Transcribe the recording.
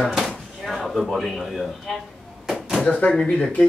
After boarding, yeah. I just pack maybe the cake.